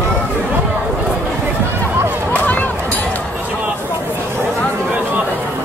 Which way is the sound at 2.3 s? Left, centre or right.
Left.